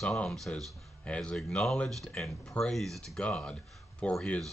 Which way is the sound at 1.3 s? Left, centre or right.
Centre.